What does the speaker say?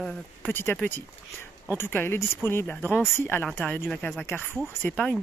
petit à petit. En tout cas, il est disponible à Drancy, à l'intérieur du magasin Carrefour. C'est pas une